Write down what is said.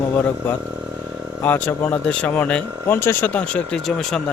মোবারকবাদ। আজ আপনাদের সামনে 50% একটি জমি সন্ধান।